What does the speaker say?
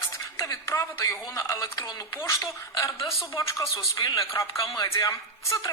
Та відправити його на електронну пошту rd@suspilne.media. Це